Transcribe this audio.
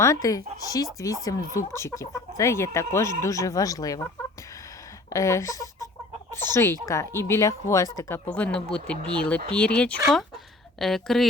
Мати 6-8 зубчиків. Це є також дуже важливо. Шийка і біля хвостика повинно бути біле пір'ячко.